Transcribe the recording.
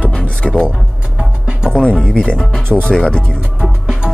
と思うんですけど、このように指でね、調整ができる。